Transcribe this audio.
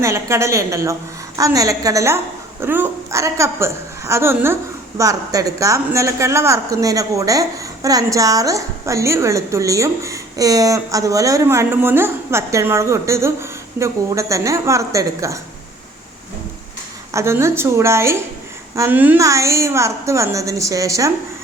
നിലക്കടല ഉണ്ടല്ലോ, ആ നിലക്കടല ഒരു അരക്കപ്പ് അതൊന്ന് വറുത്തെടുക്കാം. നിലക്കടല വറുക്കുന്നതിന് കൂടെ ഒരു 5-6 വലിയ വെളുത്തുള്ളിയും അതുപോലെ ഒരു 2-3 വറ്റൽമുളകും ഇട്ട് ഇതിന്റെ കൂടെ തന്നെ വറുത്തെടുക്കുക. അതൊന്ന് ചൂടായി നന്നായി വറുത്ത് വന്നതിന് ശേഷം.